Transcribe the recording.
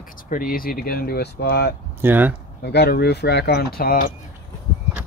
It's pretty easy to get into a spot. Yeah. I've got a roof rack on top.